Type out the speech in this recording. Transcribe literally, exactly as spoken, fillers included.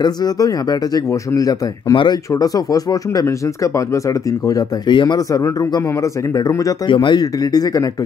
Entrance हो जाता है। यहाँ पे अटैच एक वॉशरूम मिल जाता है। हमारा एक छोटा सा first washroom dimension का पांच बाय साढ़े तीन का हो जाता है। तो ये हमारा सर्वेंट रूम का हमारा सेकंड बेडरूम हो जाता है, जो हमारी यूटिलिटी से कनेक्ट हो।